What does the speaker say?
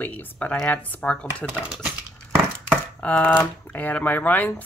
Leaves, but I added sparkle to those. I added my